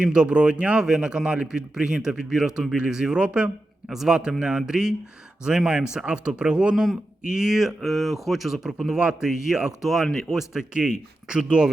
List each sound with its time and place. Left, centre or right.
0.0 s speech: centre
3.8 s speech: centre
7.8 s speech: centre
11.3 s speech: centre